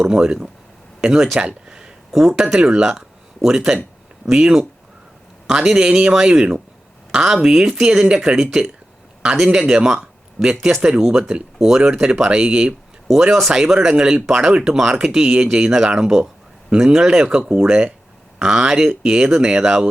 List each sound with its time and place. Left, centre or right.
0.1 s speech: centre
1.4 s speech: centre
2.1 s speech: centre
9.7 s a sound: centre
10.6 s speech: centre; by 12.7 s right
13.7 s speech: centre